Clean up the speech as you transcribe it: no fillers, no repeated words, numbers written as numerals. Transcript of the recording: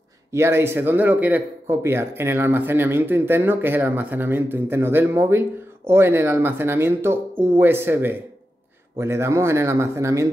Y ahora dice, ¿dónde lo quieres copiar? En el almacenamiento interno, que es el almacenamiento interno del móvil, o en el almacenamiento USB. Pues le damos en el almacenamiento.